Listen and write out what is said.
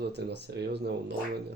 На серйозне оновлення.